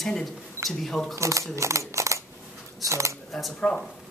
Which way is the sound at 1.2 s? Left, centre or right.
Right.